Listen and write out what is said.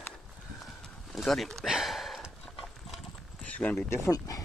I got him. This is going to be different.